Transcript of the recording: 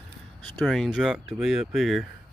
Strange rock to be up here.